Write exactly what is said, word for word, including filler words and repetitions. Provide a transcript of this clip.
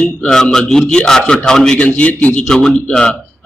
मजदूर की आठ सौ अट्ठावन वैकेंसी है, तीन सौ चौवन।